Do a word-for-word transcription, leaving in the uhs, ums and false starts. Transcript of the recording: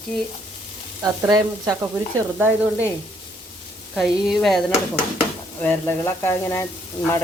എനിക്ക് അത്രയും ചക്കക്കുരു ചെറുതായതുകൊണ്ടേ കൈ വേദന എടുക്കും, വിരലുകളൊക്കെ ഇങ്ങനെ മട.